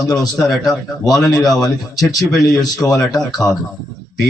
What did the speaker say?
అందరూ వస్తారట, వాళ్ళని రావాలి, చర్చి పెళ్లి చేసుకోవాలట. కాదు.